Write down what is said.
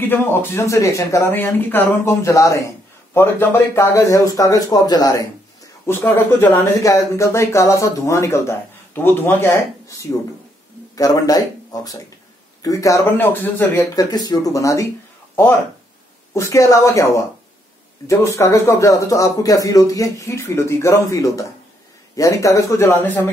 कि जब हम ऑक्सीजन से रिएक्शन करा रहे हैं यानी कि कार्बन को हम जला रहे हैं। फॉर एग्जाम्पल एक कागज है, उस कागज को आप जला रहे हैं, उस कागज को जलाने से क्या निकलता है, एक काला सा धुआं निकलता है। तो वो धुआं क्या है, CO2, carbon dioxide, क्योंकि कार्बन ने ऑक्सीजन से रिएक्ट करके CO2 बना दी। और उसके अलावा क्या हुआ, जब उस कागज को आप जलाते हो तो आपको क्या फील होती है, हीट फील होती है, गर्म फील होता है। यानी कागज को जलाने से हमें